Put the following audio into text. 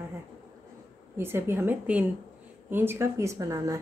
है। इसे भी हमें 3 इंच का पीस बनाना है।